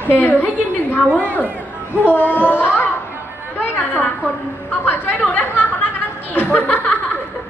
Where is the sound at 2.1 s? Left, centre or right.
Left.